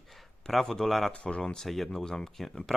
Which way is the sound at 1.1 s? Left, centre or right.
Left.